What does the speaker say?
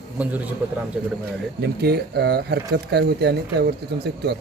मंजुरीचे पत्र आमच्याकडे मिळाले. नेमकी हरकत काय होती आणि त्यावरती तुमचं युक्तिवाद?